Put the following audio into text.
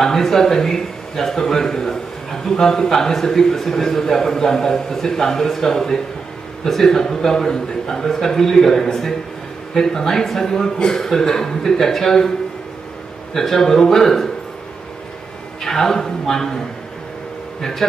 तानेचा त्यांनी जास्त भर केला. हद्दू खान तो तानेसाठी प्रसिद्धच होते, आपण जाणतात. तसे तांदरस खान होते, तसेच हद्दू खान पण होते. तांदरस खान दिल्ली घराण्याचे. हे तनाईसाठी खूप म्हणजे त्याच्याबरोबरच ख्याल मांडणं याच्यात.